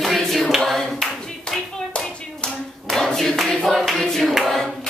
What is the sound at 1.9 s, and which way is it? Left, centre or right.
Hands, centre.